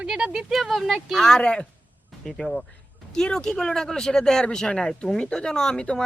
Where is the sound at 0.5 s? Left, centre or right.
Centre.